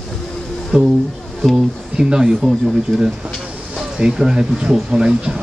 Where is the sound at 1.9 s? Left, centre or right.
Centre.